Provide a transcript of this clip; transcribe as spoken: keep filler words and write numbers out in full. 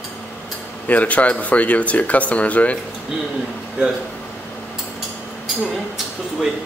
You gotta try it before you give it to your customers, right? Mm, yes. Mm-hmm. Just wait.